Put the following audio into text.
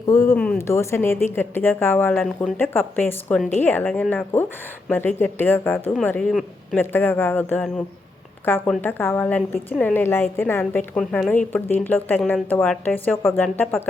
దోశ అనేది గట్టిగా కావాలనుకుంటే కప్పు వేసుకోండి. అలాగే నాకు మరీ గట్టిగా కాదు, మరీ మెత్తగా కాదు కాకుండా కావాలనిపించి నేను ఇలా అయితే నానబెట్టుకుంటున్నాను. ఇప్పుడు దీంట్లోకి తగినంత వాటర్ వేసి ఒక గంట పక్కన.